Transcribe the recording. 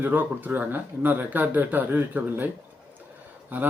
ரூபா கொடுத்துருக்காங்க. இன்னும் ரெக்கார்ட் டேட்டை அறிவிக்கவில்லை. அதனால்.